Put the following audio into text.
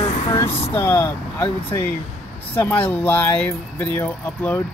First, I would say, semi-live video upload.